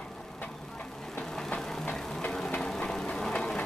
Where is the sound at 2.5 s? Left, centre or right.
Centre.